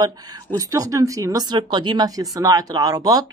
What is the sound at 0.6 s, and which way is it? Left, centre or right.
Speech, centre.